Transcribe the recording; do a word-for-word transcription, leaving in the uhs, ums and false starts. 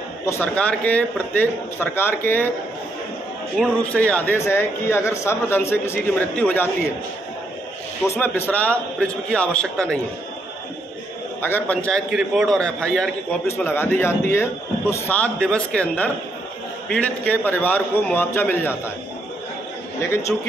तो सरकार के प्रत्येक सरकार के पूर्ण रूप से ये आदेश है कि अगर सर्पदंश से किसी की मृत्यु हो जाती है तो उसमें बिसरा प्रिज्म की आवश्यकता नहीं है। अगर पंचायत की रिपोर्ट और F I R की कॉपी उसमें लगा दी जाती है तो सात दिवस के अंदर पीड़ित के परिवार को मुआवजा मिल जाता है। लेकिन चूंकि।